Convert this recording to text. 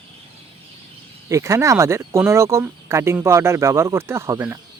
এখানে আমাদের কোনো রকম কাটিং পাউডার ব্যবহার করতে হবে না।